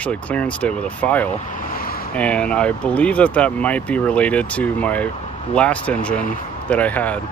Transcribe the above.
Actually clearanced it with a file, and I believe that that might be related to my last engine that I had.